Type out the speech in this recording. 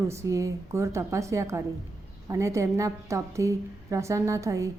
ઋષિએ ઘોર તપસ્યા કરી અને તેમના તપથી પ્રસન્ન થઈ.